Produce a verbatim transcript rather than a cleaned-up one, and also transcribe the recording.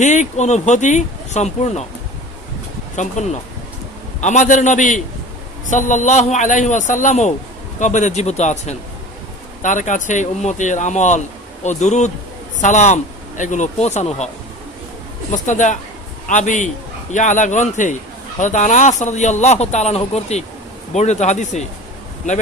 ঠিক অনুভূতি সম্পূর্ণ সম্পূর্ণ। আমাদের নবী সাল্লাল্লাহু আলাইহি ওয়াসাল্লামও কবরে জীবিত আছেন। তার কাছে উম্মতের আমল ও দুরুদ সালাম এগুলো পৌঁছানো হয়। মুসনাদে আবি ইয়ালা গ্রন্থে হযরত আনাস রাদিয়াল্লাহু তাআলা আনহু কর্তৃক বর্ণিত হাদিসে।